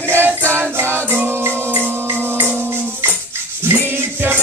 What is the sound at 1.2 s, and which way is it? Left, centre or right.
Music, right.